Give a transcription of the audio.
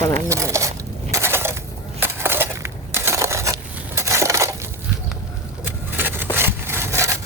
Ano dyan.